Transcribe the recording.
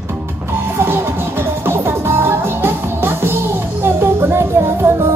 うさぎの着ぐるみさも。出てこなきゃさも。